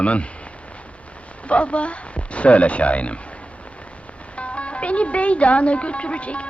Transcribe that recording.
Baba. Söyle Şahin'im. Beni Beydağ'ına götürecek.